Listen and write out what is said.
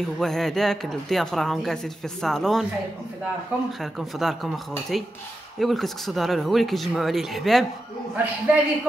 هو هذاك الضياف راهم جالسين في الصالون. خيركم في داركم. خيركم في داركم اخوتي. ايوا الكسكسو ضروري هو اللي كيجمعوا عليه الحباب. مرحبا بكم.